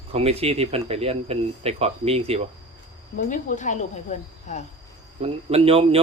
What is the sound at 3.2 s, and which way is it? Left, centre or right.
Speech, left.